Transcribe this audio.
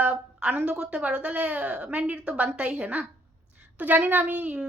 আনন্দ করতে পারো, তাহলে ম্যান্ডির তো বানতাই হ্যাঁ না। তো জানি না আমি।